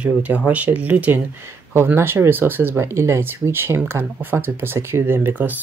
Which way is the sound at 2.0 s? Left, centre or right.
Right.